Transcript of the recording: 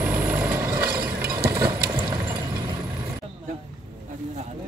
(no speech)